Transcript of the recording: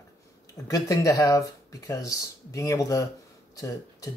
A good thing to have, because being able to